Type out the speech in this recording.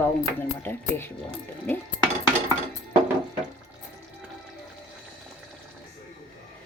బాగుంటుంది అనమాట, టేస్ట్ బాగుంటుంది.